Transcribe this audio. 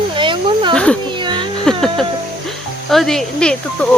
Ayoko na umiyak. Oh, di, totoo.